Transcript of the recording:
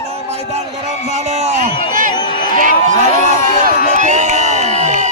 मैदान गरम झालं.